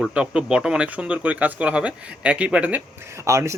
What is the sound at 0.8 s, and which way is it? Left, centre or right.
Speech, centre.